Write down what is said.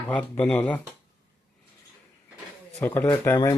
भात बनवला. सकाळचा टाईम आहे.